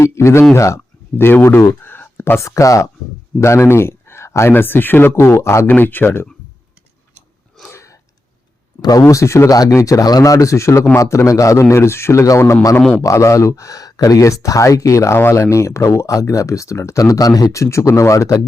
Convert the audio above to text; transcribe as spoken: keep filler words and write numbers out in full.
ఈ విధంగా దేవుడు పస్కా దానిని ఆయన శిష్యులకు ఆజ్ఞ ఇచ్చాడు. ప్రభు శిష్యులకు ఆజ్ఞ ఇచ్చాడు. అలనాడు శిష్యులకు మాత్రమే కాదు, నేడు శిష్యులుగా ఉన్న మనము పాదాలు కడిగే స్థాయికి రావాలని ప్రభు ఆజ్ఞాపిస్తున్నాడు. తను తాను హెచ్చించుకున్నవాడు తగ్గి.